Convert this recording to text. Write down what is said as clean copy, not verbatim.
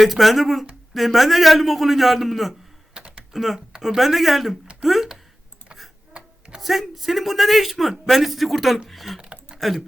Evet, ben de geldim okulun yardımına. Ben de geldim. Hı? Senin burada ne işin var? Ben de sizi kurtardım. Geldim.